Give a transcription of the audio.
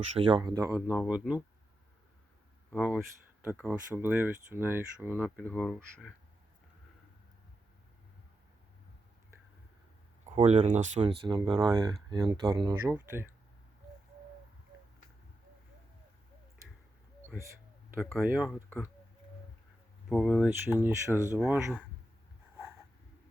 Що ягода одна в одну, а ось така особливість у неї, що вона підгорушує. Колір на сонці набирає янтарно-жовтий. Ось така ягодка по величині, зараз зважу.